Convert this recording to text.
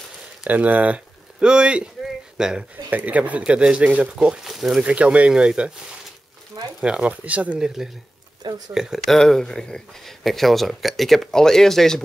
En doei! Doei. Nee, kijk, ik heb deze dingen even gekocht. Dan wil ik jouw mening weten. Mij? Ja, wacht. Is dat een licht, licht, licht? Oh, sorry. Oké, goed. Kijk, ik zal wel zo. Kijk, ik heb allereerst deze.